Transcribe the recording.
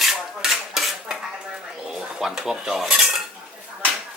โอ้ควันท่วมจอเลย